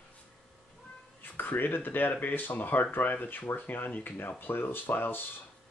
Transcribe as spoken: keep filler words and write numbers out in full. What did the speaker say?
You've created the database on the hard drive that you're working on. You can now play those files.